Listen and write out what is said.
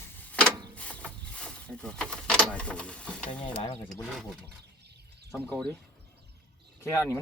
ไอ้ตัวหลายตัวอยู่ ใส่ง่ายหลายมันก็สิบ่เร็วโพดบ่ ซ้ำเก่าดิ แค่อันนี้มัน